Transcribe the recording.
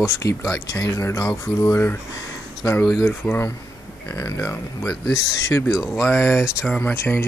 Supposed to keep like changing their dog food or whatever. It's not really good for them. And but this should be the last time I change.